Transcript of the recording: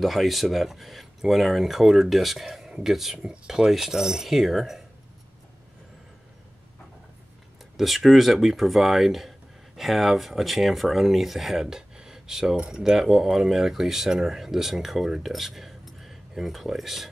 The height so that when our encoder disc gets placed on here, the screws that we provide have a chamfer underneath the head, so that will automatically center this encoder disc in place.